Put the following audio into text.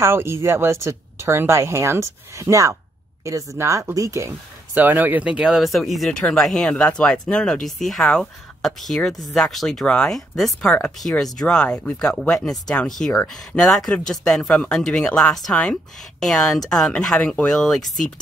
How easy that was to turn by hand. Now, it is not leaking. So I know what you're thinking. Oh, that was so easy to turn by hand. That's why it's, no, no, no. Do you see how up here, this is actually dry? This part up here is dry. We've got wetness down here. Now that could have just been from undoing it last time and having oil like seeped